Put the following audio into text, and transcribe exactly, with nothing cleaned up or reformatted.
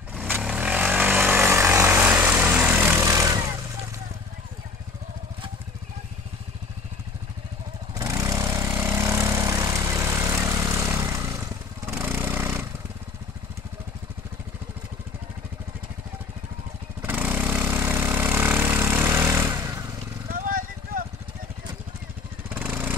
(no speech)